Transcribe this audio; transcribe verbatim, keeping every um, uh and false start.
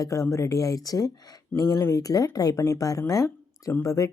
குழம்பு ரெடி ஆயிடுச்சு. நீங்களும் வீட்டில் ட்ரை பண்ணி பாருங்கள். ரொம்பவே.